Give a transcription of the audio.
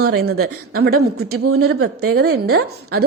പറയുന്നത്. നമ്മുടെ മുക്കുറ്റിപ്പൂവിനൊരു പ്രത്യേകതയുണ്ട്. അത്.